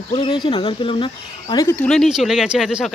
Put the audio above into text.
উপরে রয়েছে, নাগাল পেলাম না, অনেকে তুলে নিয়ে চলে গেছে হয়তো সকাল।